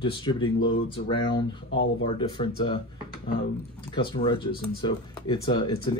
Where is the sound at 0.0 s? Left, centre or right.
Centre.